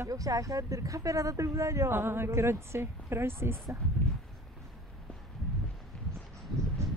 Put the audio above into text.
역시 아시안들은 카메라 다 들고 다녀. 아, 그렇지. 그럴 수 있어.